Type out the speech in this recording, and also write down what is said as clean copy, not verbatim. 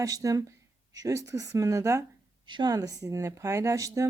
Şu üst kısmını da şu anda sizinle paylaştım.